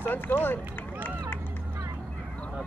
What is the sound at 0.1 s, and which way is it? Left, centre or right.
Speech, left.